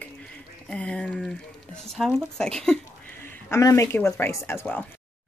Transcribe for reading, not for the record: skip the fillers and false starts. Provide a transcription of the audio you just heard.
And this is how it looks like. I'm gonna make it with rice as well.